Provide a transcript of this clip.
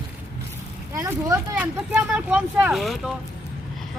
એનો જોયો તો એમ તો કે અમારે કોમ છે. જોયો તો.